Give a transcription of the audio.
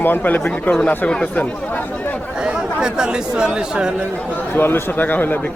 মন পেলে বিক্রি করবেন আশা করতেছেন? 43-44 হলে। 4400 টাকা হলে বিক্রি।